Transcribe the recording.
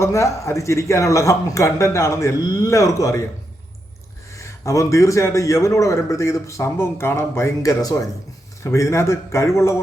പറഞ്ഞാൽ അത് ചിരിക്കാനുള്ള കണ്ടന്റ് ആണെന്ന് എല്ലാവർക്കും അറിയാം. അപ്പം തീർച്ചയായിട്ടും യവനൂടെ വരുമ്പോഴത്തേക്ക് ഇത് സംഭവം കാണാൻ ഭയങ്കര രസമായിരിക്കും. അപ്പോൾ ഇതിനകത്ത് കഴിവുള്ള